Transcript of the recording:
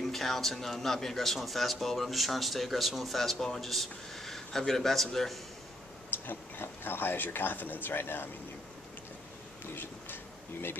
Counts and not being aggressive on the fastball, but I'm just trying to stay aggressive on the fastball and just have good at bats up there. How high is your confidence right now? I mean, you may be